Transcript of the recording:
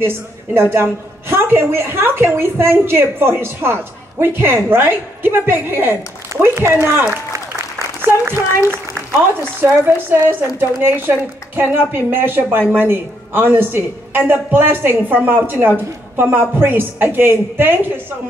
This, how can we thank Jim for his heart? We can, right? Give a big hand. We cannot. Sometimes all the services and donation cannot be measured by money, honestly. And the blessing from our priests again. Thank you so much.